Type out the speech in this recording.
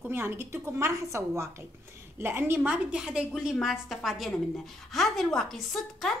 يعني قلت لكم ما راح أسوي واقي لاني ما بدي حدا يقول لي ما استفادينا منه. هذا الواقي صدقا.